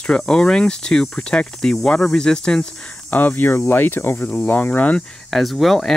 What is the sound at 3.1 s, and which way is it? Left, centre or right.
Speech, left.